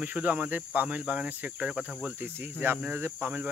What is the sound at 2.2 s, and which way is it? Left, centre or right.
Speech, right.